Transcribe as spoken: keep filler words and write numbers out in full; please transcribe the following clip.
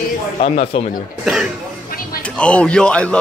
I'm not filming you. Oh, yo, I love.